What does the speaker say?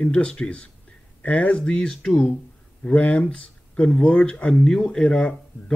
Industries. As these two realms converge, a new era.